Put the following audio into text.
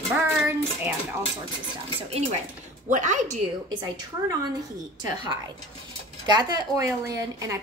Burns and all sorts of stuff. So anyway, what I do is I turn on the heat to high. Got the oil in and I